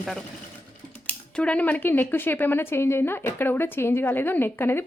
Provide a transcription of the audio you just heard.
చూడండి, మనకి neck shape ఏమైనా చేంజ్ అయినా ఎక్కడ కూడా చేంజ్ కాలేదు. నెక్ అనేది.